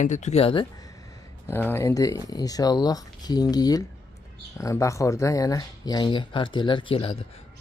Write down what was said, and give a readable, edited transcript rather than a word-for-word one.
Endi tugadi. Endi inshaalloh keyingi yil bahorda yana yangi partiyalar keladi.